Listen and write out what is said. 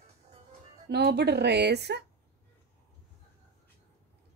Knobbed race.